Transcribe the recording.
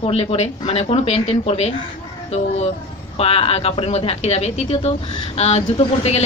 পরলে পরে মানে কোনো প্যান্ট ট্যান্ট পরবে তো পা কাপড়ের মধ্যে আটকে যাবে। তৃতীয়ত জুতো পরতে গেলে।